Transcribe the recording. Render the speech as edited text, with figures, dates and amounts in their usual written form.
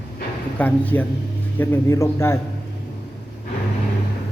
การเขียนแบบนี้ลบได้